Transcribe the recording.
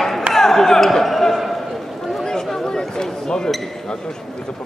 Idzie, żeby Możesz iść, ale to już.